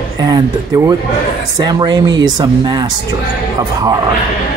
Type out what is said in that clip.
And Sam Raimi is a master of horror.